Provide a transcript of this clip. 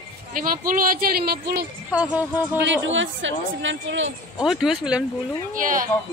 50 aja, 50. Ho ho ho ho. Beli dua 90. Oh, 290. Iya.